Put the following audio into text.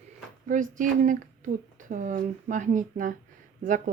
Роздільник, тут магнітна закладка.